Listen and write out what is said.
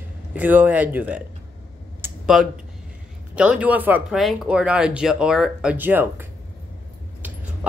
You can go ahead and do that. But don't do it for a prank or not a joke.